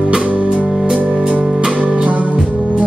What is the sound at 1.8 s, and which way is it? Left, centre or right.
Music, right.